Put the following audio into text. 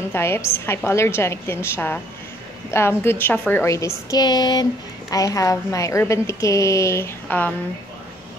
Types. Hypoallergenic din siya. Good siya for oily skin. I have my Urban Decay.